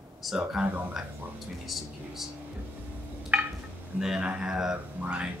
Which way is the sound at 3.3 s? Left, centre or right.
Centre.